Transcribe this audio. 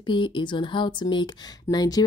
Is on how to make Nigerian.